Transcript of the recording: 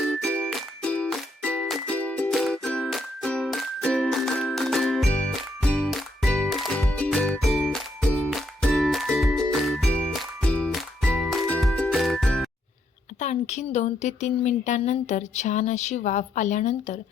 आता आणखीन 2 ते 3 मिनिटांनंतर छान अशी वाफ आल्यानंतर.